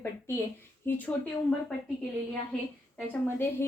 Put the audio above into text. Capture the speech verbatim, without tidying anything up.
पट्टी आहे, ही छोटी उंबरपट्टी केलेली आहे. त्याच्यामध्ये हे.